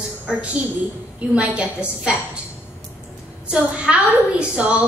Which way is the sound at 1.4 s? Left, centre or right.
Centre.